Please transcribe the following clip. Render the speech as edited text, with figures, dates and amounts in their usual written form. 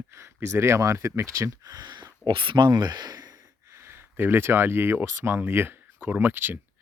Bizlere emanet etmek için Osmanlı Devleti Aliye'yi, Osmanlı'yı korumak için.